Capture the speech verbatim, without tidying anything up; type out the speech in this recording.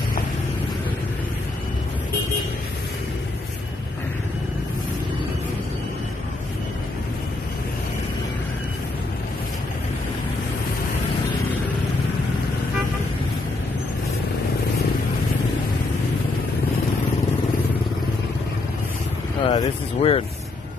Uh, this is weird.